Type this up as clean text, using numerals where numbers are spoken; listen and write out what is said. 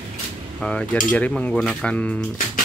Jari-jari menggunakan.